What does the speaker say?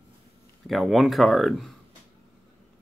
Got one card.